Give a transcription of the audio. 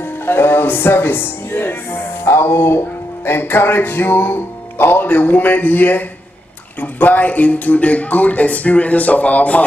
Service. Yes. I will encourage you, all the women here, to buy into the good experiences of our mom.